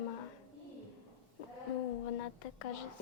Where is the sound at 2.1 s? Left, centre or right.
Left.